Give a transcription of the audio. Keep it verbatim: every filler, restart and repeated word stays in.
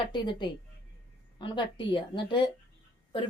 Cut ചെയ്തിട്ടേ അങ്ങനെ cut ചെയ്യുക. എന്നിട്ട് ഒരു.